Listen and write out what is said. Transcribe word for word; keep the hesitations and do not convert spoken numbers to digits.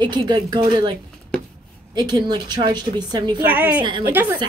It can like go to like, it can like charge to be seventy-five percent in like a doesn't.